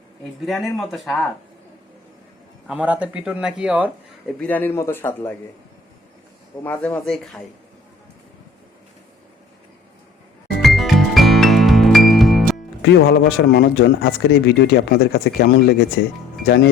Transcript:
এই বিরিয়ানির মতো স্বাদ। আমার হাতে পিটন নাকি ওর এই বিরিয়ানির মতো স্বাদ লাগে, ও মাঝে মাঝেই খায়। প্রিয় ভালোবাসার মানুষজন, আজকের এই ভিডিওটি আপনাদের কাছে কেমন লেগেছে জানিয়ে।